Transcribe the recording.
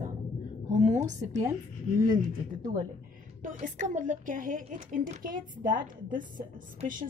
Homo sapiens Lind ཟེར་ཏེ་འདུག་ག་ལེ། तो इसका मतलब क्या है? It indicates that this species